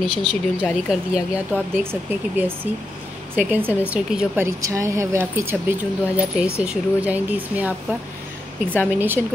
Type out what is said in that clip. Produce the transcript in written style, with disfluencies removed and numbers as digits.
Schedule जारी कर दिया गया। तो आप देख सकते हैं कि BSc second semester की जो परीक्षाएं हैं वह आपकी 26 जून 2023 से शुरू हो जाएंगी। इसमें आपका एग्ज़ामिनेशन को।